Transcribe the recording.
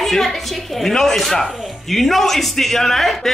You like the chicken. You noticed that? You noticed it, you like?